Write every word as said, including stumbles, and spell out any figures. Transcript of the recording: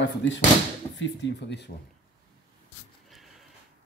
For this one, fifteen for this one.